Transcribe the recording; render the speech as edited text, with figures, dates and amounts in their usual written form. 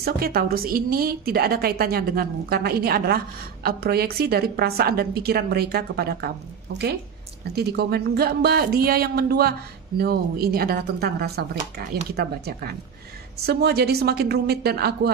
Oke, Taurus, ini tidak ada kaitannya denganmu karena ini adalah proyeksi dari perasaan dan pikiran mereka kepada kamu. Oke? Nanti di komen, enggak mbak, dia yang mendua. No, ini adalah tentang rasa mereka yang kita bacakan. Semua jadi semakin rumit dan aku